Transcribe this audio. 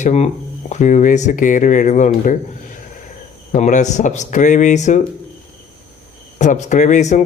Viewers കയറി വരുന്നുണ്ട്. നമ്മുടെ സബ്സ്ക്രൈബേഴ്സും.